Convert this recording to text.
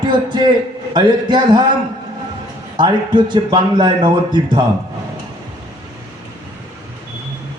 হচ্ছে অযোধ্যা ধাম, আরেকটি হচ্ছে বাংলায় নবদ্বীপ ধাম।